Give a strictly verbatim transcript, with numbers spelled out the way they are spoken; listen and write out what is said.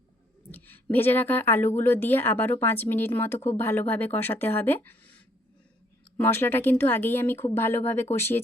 ভেজে রাখা আলুগুলো দিয়ে আবারও পাঁচ মিনিট মতো খুব ভালোভাবে কষাতে হবে। মশলাটা কিন্তু আগেই আমি খুব ভালোভাবে কষিয়ে।